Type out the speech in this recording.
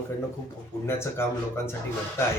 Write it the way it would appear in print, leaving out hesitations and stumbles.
कडनं खूप पुण्याचं काम लोकांसाठी घडतं आहे.